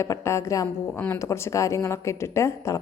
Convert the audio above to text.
പട്ട, ഗ്രാമ്പു അങ്ങനത്തെ കുറച്ച് കാര്യങ്ങളൊക്കെ ഇട്ടിട്ട്.